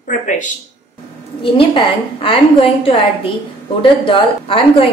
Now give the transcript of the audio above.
Preparation. In a pan, I am going to add the udad dal. I am going